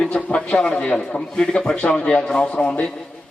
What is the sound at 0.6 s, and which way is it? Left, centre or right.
A man's voice, left.